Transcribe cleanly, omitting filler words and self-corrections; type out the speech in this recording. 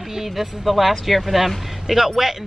This is the last year for them. They got wet in